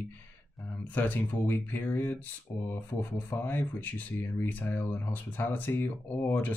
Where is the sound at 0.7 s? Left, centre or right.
Left.